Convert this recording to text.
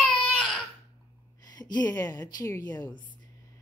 Yeah, Cheerios.